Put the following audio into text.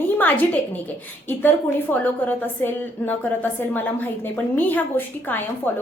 ही माझी टेक्निक आहे. इतर कोणी फॉलो करत असेल, न करत असेल, मला माहीत नाही, पण मी ह्या गोष्टी कायम फॉलो.